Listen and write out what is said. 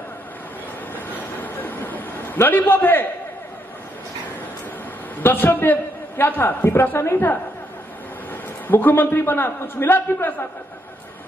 Lollipop है। दशरथ देव क्या था? तिपरासा नहीं था? मुख्यमंत्री बना, कुछ मिला तिपरासा को?